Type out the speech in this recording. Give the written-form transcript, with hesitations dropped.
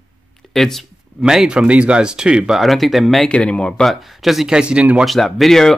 It's made from these guys too, but I don't think they make it anymore. But just in case you didn't watch that video,